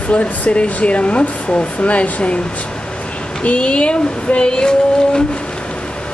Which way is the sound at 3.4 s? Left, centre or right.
Left.